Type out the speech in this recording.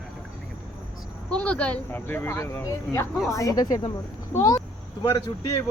போங்க கேர்ள். அப்படியே வீடியோ தான். இந்த சைடு தான் போகணும். तुम्हारा छुट्टी है.